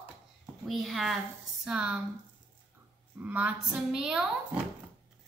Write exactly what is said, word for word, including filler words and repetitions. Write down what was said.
We have some matzo meal.